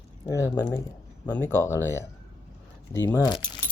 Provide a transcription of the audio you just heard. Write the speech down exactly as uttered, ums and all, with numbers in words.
เออ มันไม่ มันไม่เกาะกันเลยอ่ะ ดีมาก